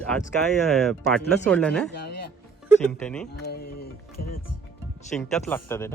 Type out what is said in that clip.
आज काय पाटलाच सोडलं ना शिंगट्याने? शिंगट्यात लागतात.